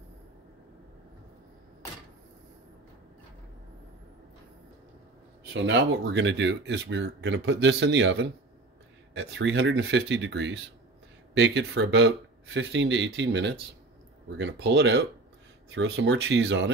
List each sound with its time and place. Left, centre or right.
5.5 s speech: right